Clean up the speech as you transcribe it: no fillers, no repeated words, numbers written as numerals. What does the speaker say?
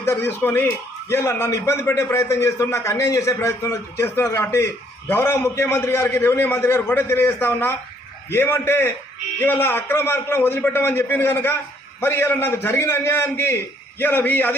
ఇద్దరు తీసుకొని ఇలా నన్ను ఇబ్బంది పెట్టే ప్రయత్నం చేస్తున్నారు, నాకు అన్యాయం చేసే ప్రయత్నం చేస్తున్నారు. కాబట్టి గౌరవ ముఖ్యమంత్రి గారికి, రెవెన్యూ మంత్రి గారు కూడా తెలియజేస్తా ఉన్నా, ఏమంటే ఇవాళ అక్రమార్కులను వదిలిపెట్టమని చెప్పింది కనుక మరి ఇలా నాకు జరిగిన అన్యాయానికి ఇలా.